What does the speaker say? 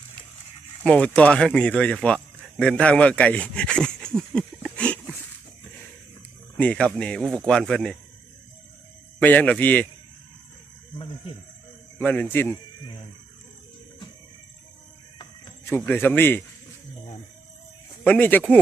โมตัวห้างนี้โดยเฉพาะ เดินทางมาไกล นี่ครับนี่ อุปกรณ์เพิ่นนี่ ไม่ยังเหรอพี่ มันเป็นสิ้น มันเป็นสิ้น แม่น ชุบด้วยสำลี แม่น มันมีจักฮู